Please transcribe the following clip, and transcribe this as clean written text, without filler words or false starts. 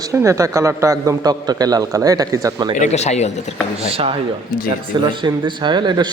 এটা কালারটা একদম টকটকে লাল কালার, এটা কি জাত মানে? এটা একটা শাহিওয়াল জাতের গাভী ভাই। শাহিওয়াল। জি, এক ছিল সিন্ধি শাহিওয়াল, এটা।